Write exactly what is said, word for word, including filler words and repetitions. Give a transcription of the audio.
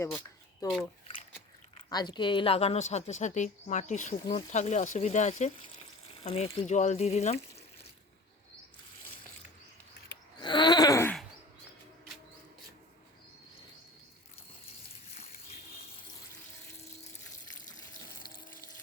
দেবো। তো আজকে এই লাগানোর সাথে সাথেই মাটি শুকনো থাকলে অসুবিধা আছে, আমি একটু জল দিয়ে দিলাম।